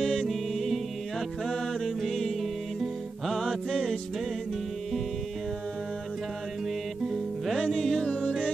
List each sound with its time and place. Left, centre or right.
0.0 s music: centre
3.7 s music: centre
7.7 s music: centre
8.0 s music: left